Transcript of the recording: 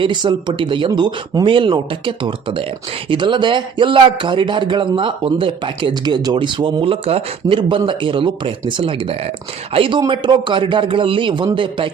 ಸೇರಿಸಲ್ಪಟ್ಟಿದೆ ಎಂದು ಮೇಲ್ನೋಟಕ್ಕೆ ತೋರುತ್ತದೆ. ಇದಲ್ಲದೆ ಎಲ್ಲ ಕಾರಿಡಾರ್ಗಳನ್ನು ಒಂದೇ ಪ್ಯಾಕೇಜ್ಗೆ ಜೋಡಿಸುವ ಮೂಲಕ ನಿರ್ಬಂಧ ಹೇರಲು ಪ್ರಯತ್ನಿಸಲಾಗಿದೆ. 5 ಮೆಟ್ರೋ ಕಾರಿಡಾರ್ಗಳಲ್ಲಿ ಒಂದೇ.